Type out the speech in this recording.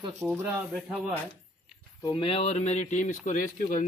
का कोबरा बैठा हुआ है, तो मैं और मेरी टीम इसको रेस्क्यू करने।